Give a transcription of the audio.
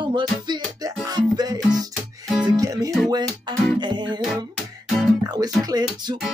Much fear that I faced to get me where I am. Now it's clear to